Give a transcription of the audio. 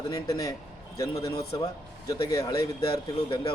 18ನೇ ಜನ್ಮದಿನೋತ್ಸವ ಜೊತೆಗೆ ಹಳೆ ವಿದ್ಯಾರ್ಥಿಗಳು ಗಂಗಾ.